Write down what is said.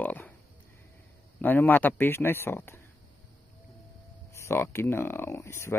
Nós não mata peixe, nós solta. Só que não. Isso vai.